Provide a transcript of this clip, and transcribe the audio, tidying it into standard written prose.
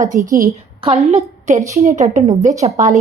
కళ్ళు తెరిచినేటట్టు నువ్వే చెప్పాలి.